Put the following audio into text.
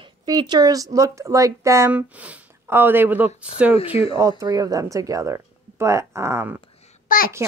Features looked like them. Oh, they would look so cute, all three of them together. But I can't.